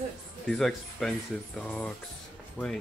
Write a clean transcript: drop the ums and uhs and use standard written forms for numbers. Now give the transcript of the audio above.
These are expensive dogs. Wait.